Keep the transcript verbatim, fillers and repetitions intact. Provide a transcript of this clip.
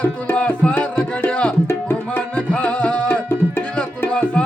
तुला सार गड्या गोमान खाय, दिलं तुला.